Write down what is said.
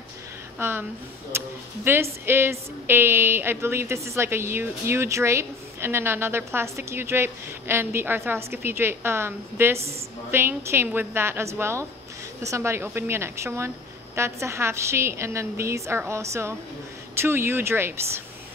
This is a, I believe this is like a U drape, and then another plastic U drape, and the arthroscopy drape. This thing came with that as well. So somebody opened me an extra one. That's a half sheet, and then these are also two U drapes.